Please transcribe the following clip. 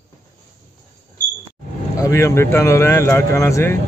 अभी हम रिटर्न हो रहे हैं लाड़काना से।